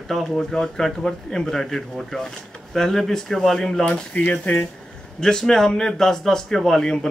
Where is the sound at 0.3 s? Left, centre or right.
Centre.